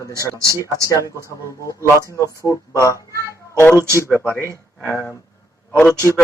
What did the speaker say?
আপনাদের সাথে আজকে আমি কথা বলবো লথিং অফ ফুড বা অরুচির ব্যাপারে। অরুচির।